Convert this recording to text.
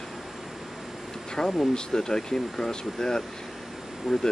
The problems that I came across with that were